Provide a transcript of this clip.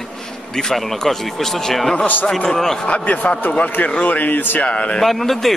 Di fare una cosa di questo genere. Nonostante abbia fatto qualche errore iniziale. Ma non è detto.